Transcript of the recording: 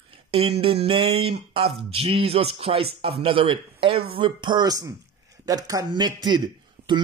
In the name of Jesus Christ of Nazareth, every person that connected to